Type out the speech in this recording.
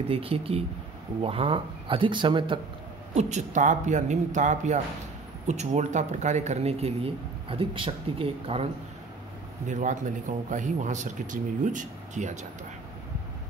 देखिए कि वहाँ अधिक समय तक उच्च ताप या निम्न ताप या उच्च वोल्टता पर कार्य करने के लिए अधिक शक्ति के कारण निर्वात नलिकाओं का ही वहाँ सर्किटरी में यूज किया जाता है।